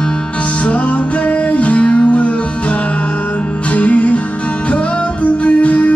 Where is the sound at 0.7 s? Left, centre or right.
Left.